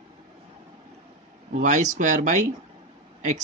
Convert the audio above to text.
Y square by x.